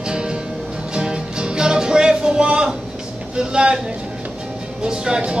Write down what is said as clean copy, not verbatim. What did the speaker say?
Gonna pray for once that lightning will strike.